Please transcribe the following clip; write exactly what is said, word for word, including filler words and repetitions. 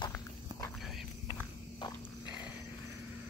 Okay.